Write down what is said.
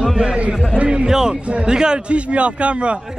Yo, you got to teach me off camera.